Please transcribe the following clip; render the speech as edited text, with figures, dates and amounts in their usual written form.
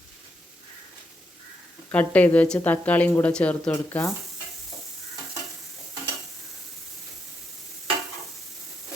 Cut ചെയ്ത് വെച്ച് തക്കാളിയും കൂടെ ചേർത്ത് കൊടുക്കാം.